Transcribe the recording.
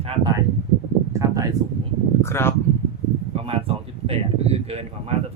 ค่าไตสูง ครับ ประมาณ 2.8 ก็คือเกินกว่ามาตร